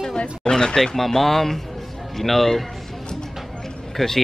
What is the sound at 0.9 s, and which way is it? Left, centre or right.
Speech, centre.